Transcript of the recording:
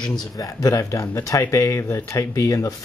Of that I've done, the Type A, the Type B, and the